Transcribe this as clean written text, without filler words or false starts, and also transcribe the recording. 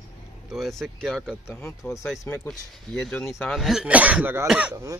तो ऐसे क्या करता हूँ, थोड़ा सा इसमें कुछ ये जो निशान है इसमें कुछ लगा लेता हूँ।